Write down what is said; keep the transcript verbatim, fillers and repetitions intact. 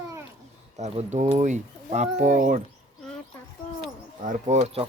তারপর দই, পাঁপড়, তারপর।